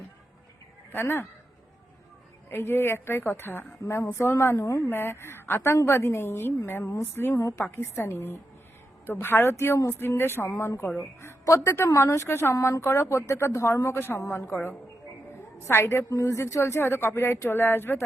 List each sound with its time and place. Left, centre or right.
0.9 s speech: left
2.5 s speech: left
3.8 s a woman's voice: left
4.9 s speech: left
5.7 s a woman's voice: left
7.6 s a woman's voice: left
14.4 s a woman's voice: left
15.6 s speech: left